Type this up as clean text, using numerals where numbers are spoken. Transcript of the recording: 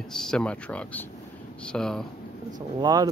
semi-trucks. So there's a lot of